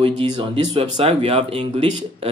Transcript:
Languages on this website. We have English,